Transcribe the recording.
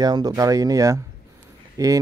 Ya, untuk kali ini ya.